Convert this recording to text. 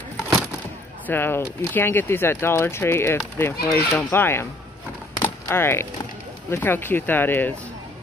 So you can get these at Dollar Tree if the employees don't buy them. All right, look how cute that is.